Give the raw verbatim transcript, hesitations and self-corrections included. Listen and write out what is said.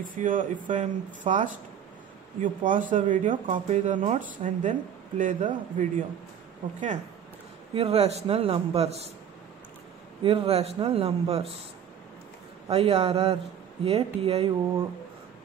If you if I am fast, you pause the video, copy the notes and then play the video. Okay. Irrational numbers. Irrational numbers. I R R A T I O.